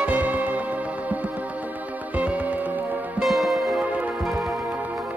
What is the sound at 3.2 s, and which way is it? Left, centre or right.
Music, centre.